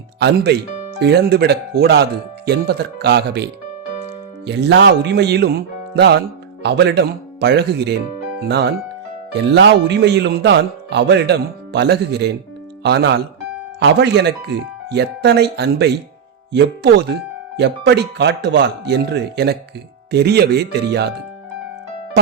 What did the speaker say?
அன்பை இழந்துவிடக் கூடாது என்பதற்காகவே. எல்லா உரிமையிலும் தான் அவளிடம் பழகுகிறேன். நான் எல்லா உரிமையிலும் தான் அவளிடம் பழகுகிறேன். ஆனால் அவள் எனக்கு எத்தனை அன்பை எப்போது எப்படி காட்டுவாள் என்று எனக்கு தெரியவே தெரியாது.